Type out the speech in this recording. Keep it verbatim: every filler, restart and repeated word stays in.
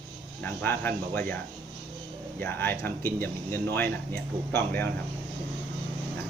ดังพระท่านบอกว่าอย่า อย่าอายทำกินอย่าหมิ่นเงินน้อยนะเนี่ยถูกต้องแล้วนะครับ นะ